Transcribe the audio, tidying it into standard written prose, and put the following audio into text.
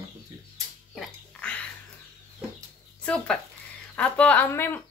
ഇങ്ങനെ സൂപ്പർ. അപ്പോൾ അമ്മയും.